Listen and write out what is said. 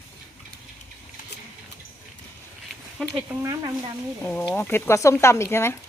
มันเผ็ดตรงน้ำดำๆนี่ โอ้เผ็ดกว่าส้มตำอีกใช่ไหม